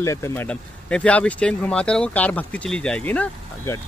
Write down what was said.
लेते हैं मैडम, नहीं फिर आप स्टीयरिंग घुमाते रहो कार भगती चली जाएगी ना। गुड।